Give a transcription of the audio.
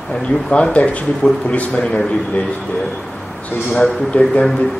And you can't actually put policemen in every village there. So you have to take them with